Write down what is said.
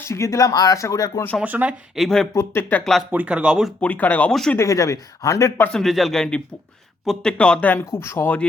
শিখিয়ে দিলাম, আর আশা করি আর কোনো সমস্যা নাই। এইভাবে প্রত্যেকটা ক্লাস পরীক্ষার আগে অবশ্যই দেখে যাবে, 100% রেজাল্ট গ্যারান্টি। প্রত্যেকটা অধ্যায় আমি খুব সহজে।